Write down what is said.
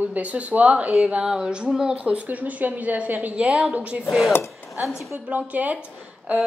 Ce soir, et je vous montre ce que je me suis amusée à faire hier. Donc j'ai fait un petit peu de blanquette.